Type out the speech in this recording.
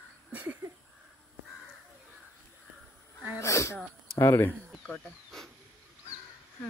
ആ, റെഡി. ആയിക്കോട്ടെ.